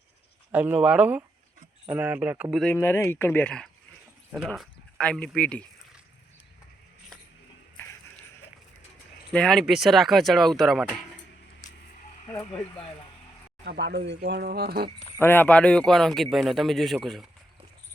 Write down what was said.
આ એમનો વાડો હો અને આ પેલા કબૂતર એમના રે ઈકણ બેઠા અને આ એમની પેટી લેહાણી પેસર રાખવા ચડવા ઉતરવા માટે. આ પાડો વેચવાનો. અને આ પાડો વેકવાનો અંકિતભાઈનો, તમે જોઈ શકો છો.